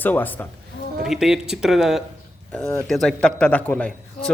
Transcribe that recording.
चव असतात. तर इथे एक चित्र, त्याचा एक तक्ता दाखवला आहे.